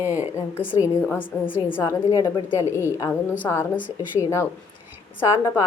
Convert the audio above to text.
നമുക്ക് ശ്രീനി സാറിനെ ഇതിൽ ഇടപെടുത്തിയാൽ ഏയ് അതൊന്നും സാറിന് ക്ഷീണാവും. സാറിന്റെ.